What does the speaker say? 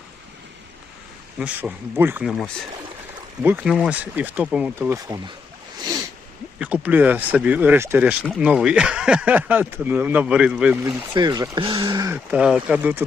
Ну що, булькнемось. Булькнемось і втопимо телефон. І куплю я собі врешті-решт новий. Набрид мені цей вже. Так, а ну тут.